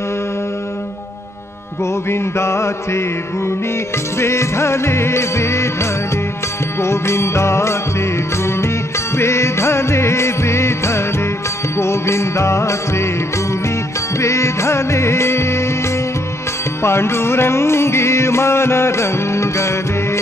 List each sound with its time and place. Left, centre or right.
2.0 s music: left